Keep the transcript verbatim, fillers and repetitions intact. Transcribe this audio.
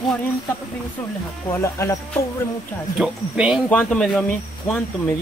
cuarenta pesos le sacó a la, a la pobre muchacha. Yo, ven. ¿Cuánto me dio a mí? ¿Cuánto me dio?